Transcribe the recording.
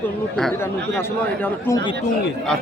নতুন, যেটা নতুন আসলো, এটা হলো টুঙ্গি, টুঙ্গি।